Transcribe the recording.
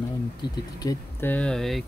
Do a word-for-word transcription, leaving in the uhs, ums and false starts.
On a une petite étiquette avec